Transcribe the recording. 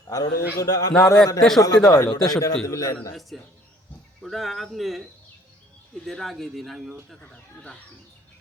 আর ওটা না, আরো এক 63 দেওয়া হলো, 63। আচ্ছা, ওটা আপনি ঈদের আগে দিন, আমি ও টাকাটা রাখি।